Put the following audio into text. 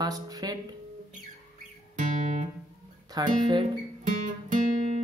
First fret, third fret.